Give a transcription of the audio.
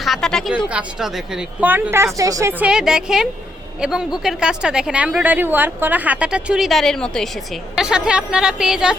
হাতাটা কিন্তু কাজটা দেখেন একটু, কন্ট্রাস্ট এসেছে দেখেন, এবং বুকের কাজটা দেখেন এমব্রয়ডারি ওয়ার্ক করা, হাতাটা চুড়িদারের মতো এসেছে। এর সাথে আপনারা পেয়ে যাচ্ছেন।